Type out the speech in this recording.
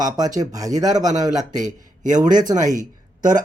पापाचे भागीदार बनावे लागते. एवढेच नाही तर.